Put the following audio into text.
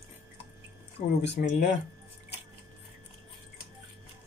قولوا بسم الله.